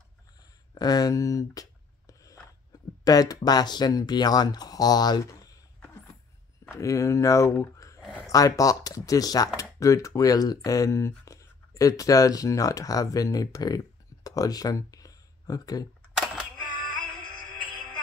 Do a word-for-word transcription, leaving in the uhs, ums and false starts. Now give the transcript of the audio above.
And Bed Bath and Beyond haul. You know, I bought this at Goodwill and it does not have any person. Okay.